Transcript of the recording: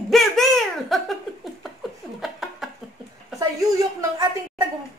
Beer, beer! Sa yuyok ng ating tagumpay.